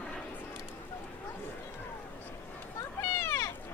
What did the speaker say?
Stop it!